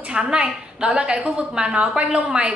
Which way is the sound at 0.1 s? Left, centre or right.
Right.